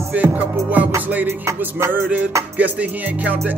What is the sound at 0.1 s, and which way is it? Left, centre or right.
Music, right.